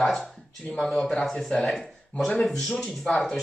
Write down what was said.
Czyli mamy operację select. Możemy wrzucić wartość.